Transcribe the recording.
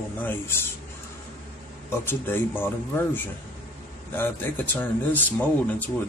Nice, up-to-date modern version. Now, if they could turn this mold into a